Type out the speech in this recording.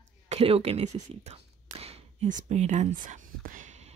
Creo que necesito. Esperanza.